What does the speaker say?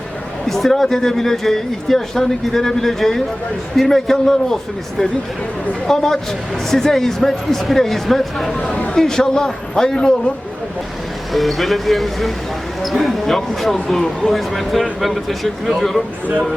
İstirahat edebileceği, ihtiyaçlarını giderebileceği bir mekanlar olsun istedik. Amaç size hizmet, İspir'e hizmet. İnşallah hayırlı olur. Belediyemizin yapmış olduğu bu hizmete ben de teşekkür ediyorum.